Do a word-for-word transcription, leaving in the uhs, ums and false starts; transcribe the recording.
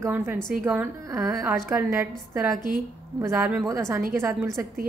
Gown, fancy gown आजकल net इस तरह की बाज़ार में बहुत आसानी के साथ मिल सकती है।